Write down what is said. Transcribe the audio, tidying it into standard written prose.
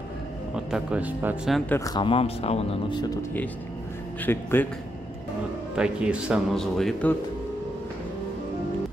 Вот такой спа-центр, хамам, сауна, ну все тут есть. Шик-пык. Вот такие санузлы тут.